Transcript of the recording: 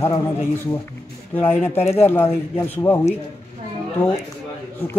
होना चाहिए सुबह। तो राजे ने पहरेदार ला दी। जब सुबह हुई तो।